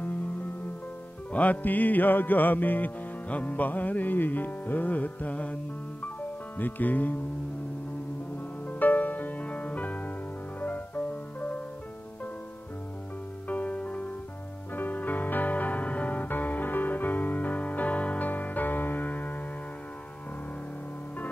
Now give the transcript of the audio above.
Pati agami kambari etan nikim.